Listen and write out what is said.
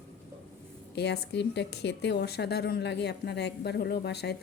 এই আইসক্রিমটা খেতে অসাধারণ লাগে, আপনারা একবার হলেও বাসায়।